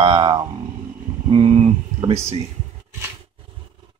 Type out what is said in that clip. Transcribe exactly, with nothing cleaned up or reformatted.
Um, mm, let me see.